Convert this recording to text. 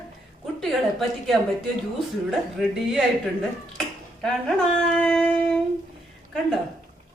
കുട്ടികളെ പറ്റിക്കാൻ പറ്റിയ ജ്യൂസ് ഇവിടെ റെഡി ആയിട്ടുണ്ട്. കണ്ടോ?